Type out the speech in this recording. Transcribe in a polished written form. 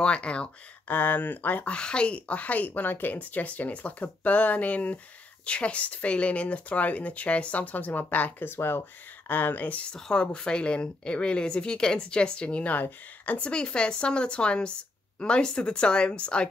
Right out. I hate when I get indigestion. It's like a burning chest feeling in the throat, in the chest, sometimes in my back as well. And it's just a horrible feeling. It really is. If you get indigestion, you know. And to be fair, some of the times, most of the times I